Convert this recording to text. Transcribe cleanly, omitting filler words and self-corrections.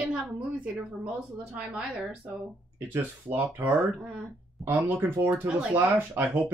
Didn't have a movie theater for most of the time either, so... It just flopped hard. I'm looking forward to The Flash. I hope